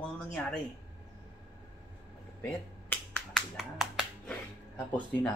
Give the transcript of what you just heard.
Ano nangyari? Malupit. Sila. Tapos yun na.